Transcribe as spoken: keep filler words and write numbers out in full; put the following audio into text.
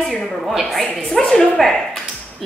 Your number one, right? Yes, it is. So what do you love about it?